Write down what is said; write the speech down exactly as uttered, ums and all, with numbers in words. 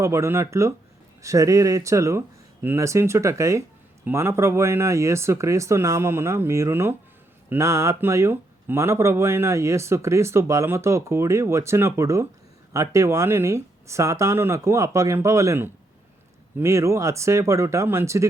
బడునట్లు శరీరేచ్ఛలు నశించుటకై మన ప్రభువైన యేసుక్రీస్తు నామమున మీరును నా ఆత్మయు మన ప్రభువైన యేసుక్రీస్తు బలముతో కూడి వచ్చినప్పుడు అట్టి వానిని సాతానునకు అప్పగింపవలెను. మీరు అతిశయపడుట మంచిది.